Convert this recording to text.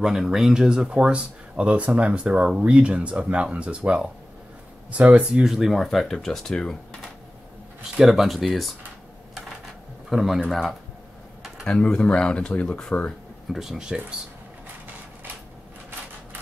Run in ranges, of course, although sometimes there are regions of mountains as well. So it's usually more effective just to get a bunch of these, put them on your map, and move them around until you look for interesting shapes.